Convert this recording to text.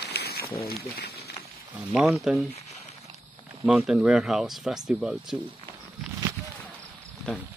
Called Mountain Warehouse Festival 2.